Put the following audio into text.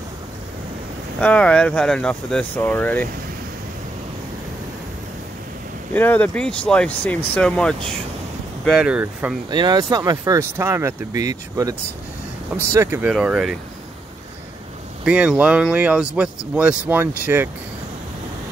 Alright, I've had enough of this already. You know, the beach life seems so much better from, you know, it's not my first time at the beach, but I'm sick of it already. Being lonely. I was with this one chick.